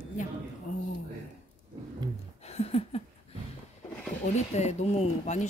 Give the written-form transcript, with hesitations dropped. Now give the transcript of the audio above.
야. 오. 어릴 때 너무 많이.